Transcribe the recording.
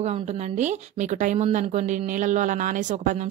ఉంటుందండి. మీకు టైం ఉందనుకోండి, నీళ్ళల్లో అలా నానేసి ఒక 10 నిమిషాలు.